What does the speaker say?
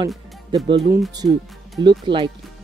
The balloon to look like.